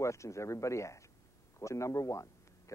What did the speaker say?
Questions everybody asks. Question number one.